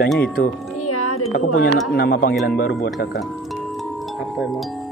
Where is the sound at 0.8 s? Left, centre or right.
Left.